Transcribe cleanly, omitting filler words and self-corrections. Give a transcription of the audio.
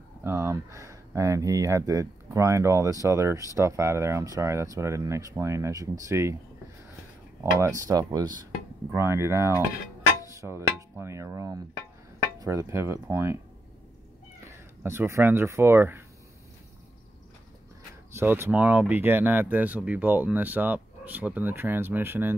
And he had to grind all this other stuff out of there. I'm sorry, that's what I didn't explain. As you can see, all that stuff was grinded out, so there's plenty of room for the pivot point. That's what friends are for. So tomorrow I'll be getting at this. I'll be bolting this up, slipping the transmission in.